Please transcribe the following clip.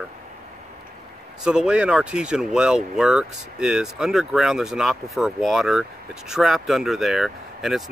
So the way an artesian well works is underground there's an aquifer of water, it's trapped under there, and it's